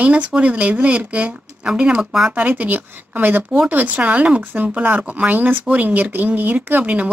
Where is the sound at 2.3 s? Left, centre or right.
Right.